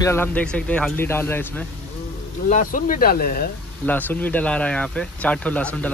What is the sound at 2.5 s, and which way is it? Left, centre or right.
Speech, left.